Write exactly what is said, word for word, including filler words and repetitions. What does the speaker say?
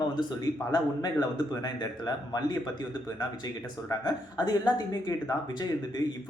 வந்து சொல்லி பல உண்மைகளை வந்து பார்த்தீங்கன்னா இந்த இடத்துல மல்லியை பற்றி வந்து பார்த்தீங்கன்னா விஜய் கிட்ட சொல்கிறாங்க. அது எல்லாத்தையுமே கேட்டு தான் விஜய் இருந்துட்டு.